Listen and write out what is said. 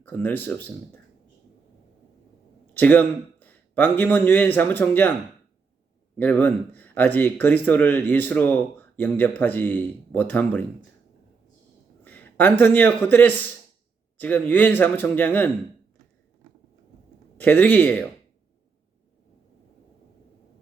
건널 수 없습니다. 지금 반기문 유엔 사무총장, 여러분 아직 그리스도를 예수로 영접하지 못한 분입니다. 안토니오 구테레스 지금 유엔 사무총장은 캐드릭이에요.